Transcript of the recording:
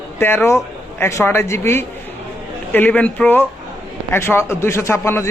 13 128 GB, 11 pro 256।